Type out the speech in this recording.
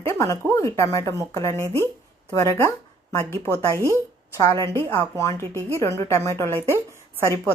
అంటే మనకు ఈ టమాటో ముక్కలు అనేది త్వరగా మగ్గిపోతాయి. చాలండి, ఆ క్వాంటిటీకి 2 టమాటోలు అయితే సరిపోతాయి.